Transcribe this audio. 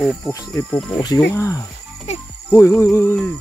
Ipupusi. Wow. Huy, huy, huy, huy.